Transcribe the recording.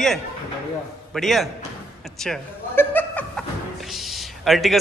है बढ़िया। अच्छा अर्टिगा।